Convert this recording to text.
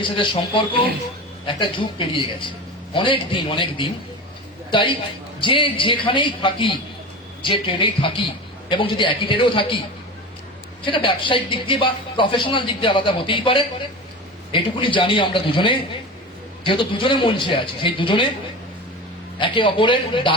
সাথে সম্পর্ক একটা যুগ পেরিয়ে গেছে, অনেক দিন অনেক দিন। তাই যে যেখানেই থাকি, যে ট্রেডেই থাকি, এবং যদি একই ট্রেডেও থাকি, সেটা ব্যবসায়িক দিক দিয়ে বা প্রফেশনাল দিক দিয়ে আলাদা হতেই পারে। এটুকুনি জানি আমরা দুজনে, যেহেতু দুজনে মঞ্চে আছি, সেই দুজনে একে অপরের।